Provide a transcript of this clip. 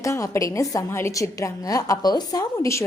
அப்படின்னு சமாளிச்சிடுறாங்க. அப்போ சாமுண்டீஸ்வரி.